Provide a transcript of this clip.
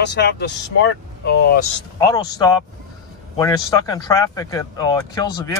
Does have the smart Autostop. When you're stuck in traffic, it kills the vehicle.